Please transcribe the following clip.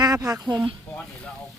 พักโฮม ก้อนนี่เราเอา